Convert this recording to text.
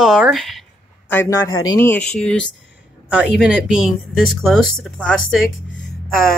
I've not had any issues, even it being this close to the plastic.